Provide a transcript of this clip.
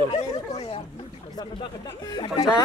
अरे रुको यार।